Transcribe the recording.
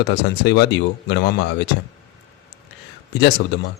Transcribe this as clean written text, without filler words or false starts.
તથા સંશયવાદીઓ ગણવામાં આવે છે. બીજા શબ્દોમાં.